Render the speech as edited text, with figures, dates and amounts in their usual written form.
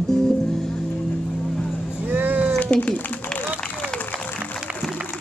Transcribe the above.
Thank you.